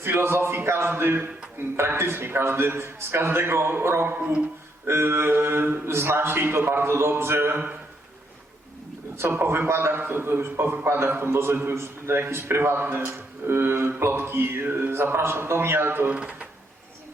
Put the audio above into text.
Filozofii każdy, praktycznie każdy z każdego roku zna się i to bardzo dobrze. Co po wykładach, to już po wykładach, to może to już na jakieś prywatne plotki zapraszam do mnie, ale to.